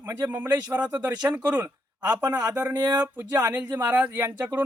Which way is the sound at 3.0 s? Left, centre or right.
Right.